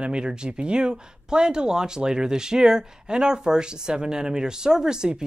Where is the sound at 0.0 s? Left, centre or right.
Right.